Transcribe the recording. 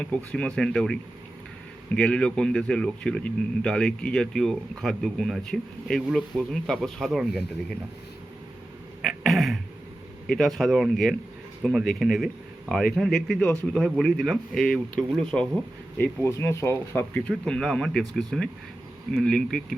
Proxima Centauri. Galileo কোন দেশের লোক ছিল? ডালে কী জাতীয় খাদ্য গুণ আছে? এইগুলো প্রশ্ন। তারপর সাধারণ জ্ঞানটা দেখে নাও, এটা সাধারণ জ্ঞান তোমরা দেখে নেবে। আর এখানে দেখতে যে অসুবিধা হয় বলেই দিলাম, এই উত্তরগুলো সহ এই প্রশ্ন সহ সব কিছু তোমরা আমার ডেসক্রিপশনে লিঙ্কে।